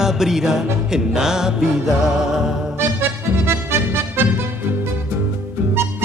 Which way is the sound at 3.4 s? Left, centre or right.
Right.